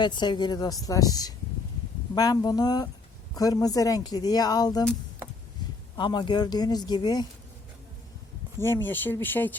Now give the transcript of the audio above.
Evet sevgili dostlar. Ben bunu kırmızı renkli diye aldım. Ama gördüğünüz gibi yemyeşil bir şey.